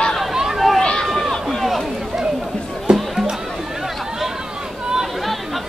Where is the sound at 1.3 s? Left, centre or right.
Centre.